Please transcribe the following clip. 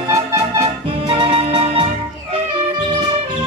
(no speech)